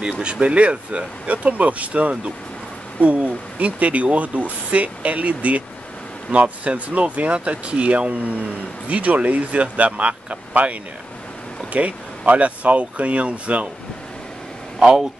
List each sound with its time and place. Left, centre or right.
0.2 s speech: centre